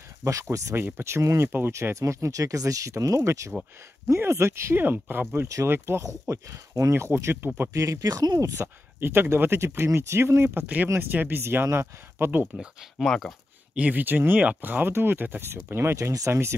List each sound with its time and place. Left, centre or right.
0.2 s speech: right
0.7 s speech: right
6.9 s speech: right
7.7 s speech: right
8.5 s speech: right
12.5 s speech: centre
13.0 s speech: centre
13.7 s speech: right
16.0 s speech: right